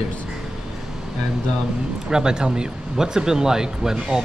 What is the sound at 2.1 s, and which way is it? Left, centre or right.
Speech, centre.